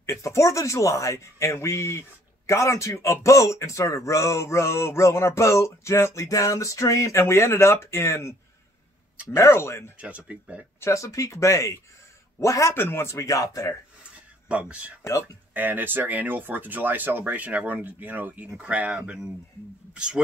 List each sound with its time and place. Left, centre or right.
0.0 s speech: left
9.9 s speech: centre
10.8 s speech: left
12.7 s speech: left
14.5 s speech: centre